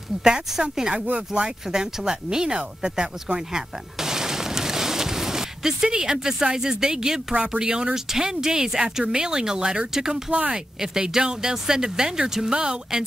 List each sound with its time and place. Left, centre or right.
0.2 s speech: centre
3.3 s a sound: centre
7.3 s speech: right